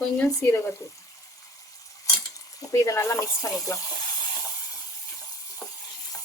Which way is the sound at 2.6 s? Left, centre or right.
Left.